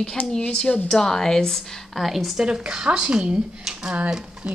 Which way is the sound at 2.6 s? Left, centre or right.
Right.